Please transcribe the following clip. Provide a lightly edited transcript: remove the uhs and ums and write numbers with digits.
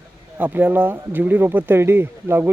आपल्याला जेवढी रोपं तळडी लागवड.